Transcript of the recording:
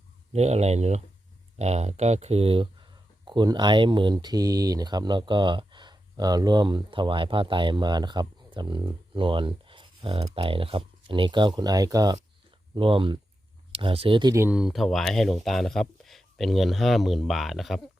หรืออะไรเนาะ ก็คือ คุณไอซ์หมื่นทีนะครับ แล้วก็ ร่วมถวายผ้าไตรมานะครับจำนวน ไตรนะครับ อันนี้ก็คุณไอซ์ก็ ร่วม ซื้อที่ดินถวายให้หลวงตานะครับ เป็นเงิน50,000 บาทนะครับ